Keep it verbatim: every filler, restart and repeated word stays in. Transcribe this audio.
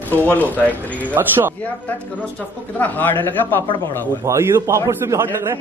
Towel होता है एक तरीके का। अच्छा, ये आप टच करो स्टफ को, कितना हार्ड है, लगा पापड़ पकड़ा हुआ है। भाई ये तो पापड़ से भी हार्ड लग रहा है।